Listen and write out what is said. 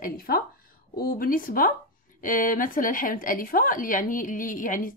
الأليفة. وبالنسبة مثلا الحيوانات الأليفة يعني اللي يعني.